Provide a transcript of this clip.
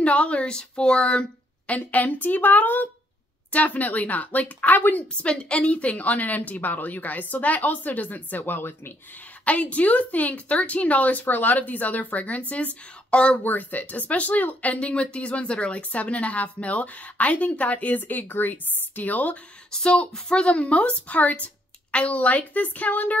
For an empty bottle? Definitely not. Like, I wouldn't spend anything on an empty bottle, you guys. So that also doesn't sit well with me. I do think $13 for a lot of these other fragrances are worth it, especially ending with these ones that are like 7.5 mil. I think that is a great steal. So for the most part, I like this calendar.